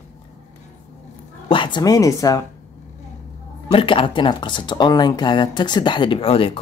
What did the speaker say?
Waxaad sameynaysaa, marka aragta inaad qarsato online-kaaga, tag saddexda dhibcood ee.